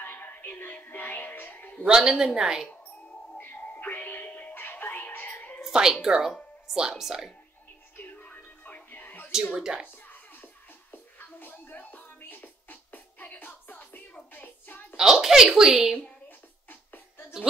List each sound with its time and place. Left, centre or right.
0.0 s speech: left
1.9 s a child's voice: centre
3.3 s music: left
5.6 s a sound: centre
6.0 s speech: centre
8.0 s music: left
9.3 s a child's voice: centre
10.0 s music: left
14.1 s child singing: left
15.0 s a child's voice: centre
16.3 s music: left